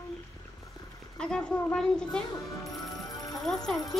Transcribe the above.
I go for a run into town. Does that sound